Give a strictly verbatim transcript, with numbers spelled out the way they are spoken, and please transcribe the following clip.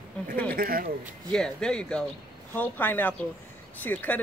Mm-hmm. Yeah, there you go. Whole pineapple. She'll cut it.